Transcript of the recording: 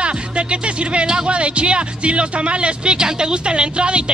¿De qué te sirve el agua de chía si los tamales pican? ¿Te gusta la entrada y te